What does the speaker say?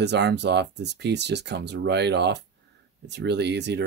His arms off, this piece just comes right off. It's really easy to